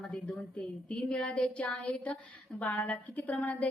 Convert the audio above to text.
2 ते 3 वेळा द्यायचे आहेत. बाळाला किती प्रमाणात?